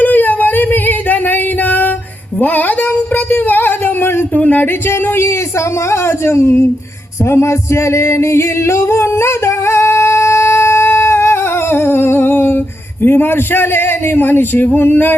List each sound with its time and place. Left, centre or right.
0.0 s singing: left
2.4 s a sound: left
3.3 s singing: left
4.4 s a sound: left
4.6 s music: left
5.9 s speech: left
7.3 s music: left
8.0 s singing: left
13.0 s a man's voice: left
14.8 s music: left